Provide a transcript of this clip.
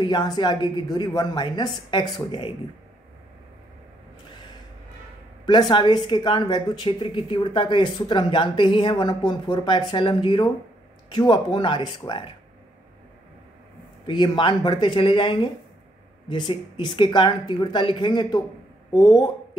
यहाँ से आगे की दूरी 1 माइनस एक्स हो जाएगी। प्लस आवेश के कारण वैद्युत क्षेत्र की तीव्रता का यह सूत्र हम जानते ही हैं, 1/4 pi epsilon 0 Q upon R square। तो ये मान बढ़ते चले जाएंगे। जैसे इसके कारण तीव्रता लिखेंगे तो OA।